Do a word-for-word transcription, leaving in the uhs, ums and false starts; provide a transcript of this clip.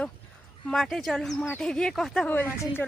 মাঠে চলো, মাঠে গিয়ে কথা বলছি।